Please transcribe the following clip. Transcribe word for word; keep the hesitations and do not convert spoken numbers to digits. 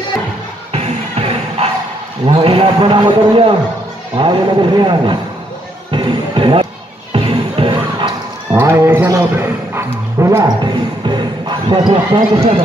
Mga ilan po ng motor niya. Ay, motor niya. Ay, ito na. Bula. Sa twenty-seven.